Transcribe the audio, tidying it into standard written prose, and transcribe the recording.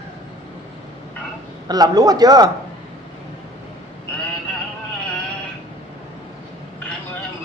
Anh làm lúa chưa?